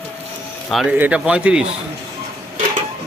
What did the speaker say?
আর এটা 35।